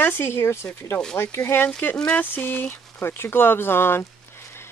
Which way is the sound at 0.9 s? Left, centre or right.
Centre.